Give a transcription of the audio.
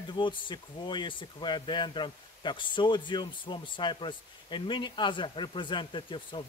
Redwood, sequoia, sequoiadendron, taxodium, swamp cypress, and many other representatives of